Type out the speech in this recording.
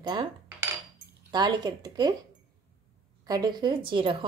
தாளிக்கிறதுக்கு கடுகு, ஜீரகம்.